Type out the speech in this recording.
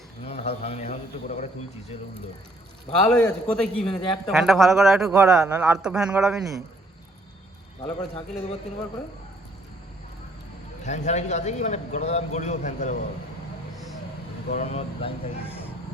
না, হাত ভাঙনি, এখন তো গোটা গোটা তুলছি, সেটা উঠলো। ভালোই আছে, কোথায় কি ভেঙেছে একটা? ফ্যানটা ভালো করে একটু গড়া, নাহলে আর তো ফ্যান গড়াবি নি। ভালো করে ঝাঁকিলে দুবার তিনবার করে। ফ্যান ছাড়া কিছু আছে কি? মানে গোটা আমি গড়িও ফ্যান ছাড়া বাবা গড়ানোর লাইন থাকে।